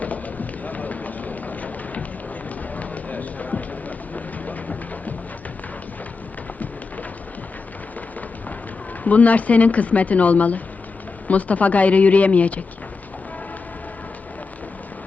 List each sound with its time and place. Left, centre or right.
0.0 s run: left
9.0 s speech: left